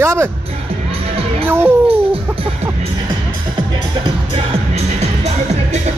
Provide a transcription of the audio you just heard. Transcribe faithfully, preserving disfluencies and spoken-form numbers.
Jabe! No!